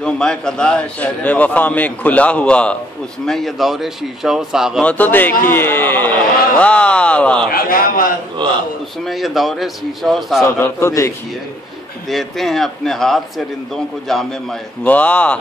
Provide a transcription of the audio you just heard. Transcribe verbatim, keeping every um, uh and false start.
जो मैं कदा है शहर वफा में खुला हुआ, उसमें ये दौरे शीशा और सागर वो तो देखिए। वाह वाह, उसमें ये दौरे शीशा और सागर तो देखिए, देते हैं अपने हाथ से रिंदों को जामे मय। वाह।